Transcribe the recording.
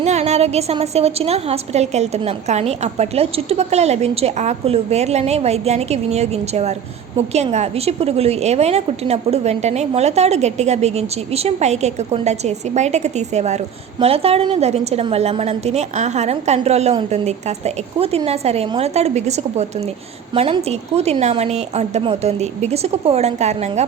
అనారోగ్య సమస్య వచ్చినా హాస్పిటల్కి వెళ్తున్నాం. కానీ అప్పట్లో చుట్టుపక్కల లభించే ఆకులు, వేర్లనే వైద్యానికి వినియోగించేవారు. ముఖ్యంగా విష పురుగులు ఏవైనా కుట్టినప్పుడు వెంటనే మొలతాడు గట్టిగా బిగించి విషం పైకి ఎక్కకుండా చేసి బయటకు తీసేవారు. మొలతాడును ధరించడం వల్ల మనం తినే ఆహారం కంట్రోల్లో ఉంటుంది. కాస్త ఎక్కువ తిన్నా సరే మొలతాడు బిగుసుకుపోతుంది. మనం ఎక్కువ తిన్నామని అర్థమవుతుంది. బిగుసుకుపోవడం కారణంగా.